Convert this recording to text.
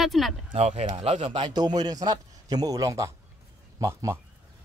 ស្និទ្ធ OK ណាឥឡូវសំដែងតួមួយរឿងស្និទ្ធជាមួយអ៊ូឡុងតោះមកមក។